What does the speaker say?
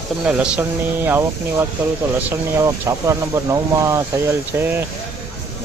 તમને લસણની આવકની વાત કરું તો લસણની આવક છાપરા નંબર 9માં થયેલ છે.